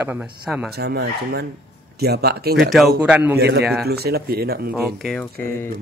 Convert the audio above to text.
Apa, Mas? Sama. Sama, cuman diapake. Beda ukuran mungkin ya. Lebih close lebih enak mungkin. Oke.